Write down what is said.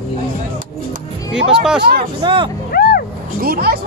Okay, paspas. Good.